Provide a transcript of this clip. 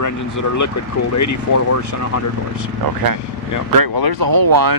Engines that are liquid cooled, 84 horse and 100 horse. Okay. Yeah. Great. Well, there's the whole line.